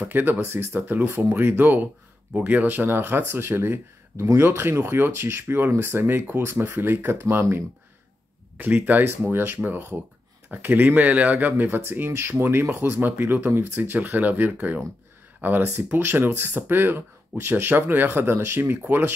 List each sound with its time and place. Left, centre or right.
0.0 s speech: right